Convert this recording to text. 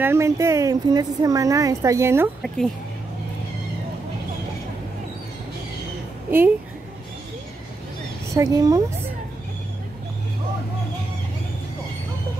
Realmente en fines de semana está lleno aquí. Y seguimos.